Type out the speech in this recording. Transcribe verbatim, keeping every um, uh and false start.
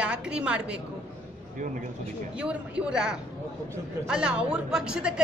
ಯಾಕ್ರಿ ಮಾಡಬೇಕು? ಇವ್ರನ್ನ ಗೆಲ್ಸೋದಿಕ್ಕೆ. ಇವ್ರ ಇವರ ಅಲ್ಲ, ಅವ್ರ ಪಕ್ಷದ.